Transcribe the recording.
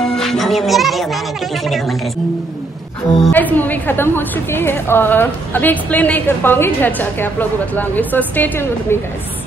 अभी हम मेरे भाई अब की तीसरी बेगम बनकर। गाइस मूवी खत्म हो चुकी है और अभी एक्सप्लेन नहीं कर पाऊंगी, घर जाके आप लोगों को बतलाऊंगी। So stay tuned with me guys.